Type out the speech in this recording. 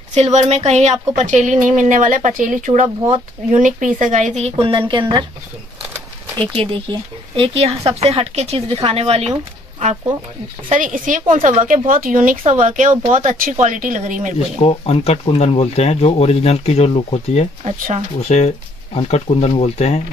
Silver में कहीं आपको पचेली नहीं मिलने वाला है। पचेली चूड़ा बहुत यूनिक पीस है गाइस ये कुंदन के अंदर। एक ये देखिए, एक ये सबसे हटके चीज दिखाने वाली हूँ आपको। सर इसी कौन सा वर्क है? बहुत यूनिक सा वर्क है और बहुत अच्छी क्वालिटी लग रही है मेरे को। इसको अनकट कुंदन बोलते हैं, जो ओरिजिनल की जो लुक होती है। अच्छा, उसे अनकट कुंदन बोलते हैं।